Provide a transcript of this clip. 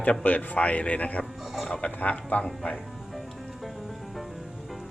จะเปิดไฟเลยนะครับ เอากระทะตั้งไป